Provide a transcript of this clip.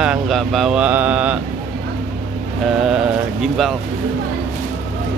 Nggak bawa gimbal.